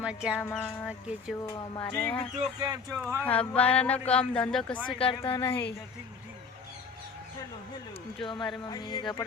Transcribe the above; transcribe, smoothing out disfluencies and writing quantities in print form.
મજામાં કે જો અમારે હવારાનો કામ ધંધો કશું કરતો નહીં. જો અમારે મમ્મી કપડાં.